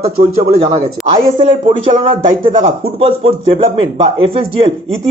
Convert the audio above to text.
চলছে বলে জানা গেছে। আইএসএল এর পরিচালনার দায়িত্বে থাকা football sports development বা এফএসডিএল।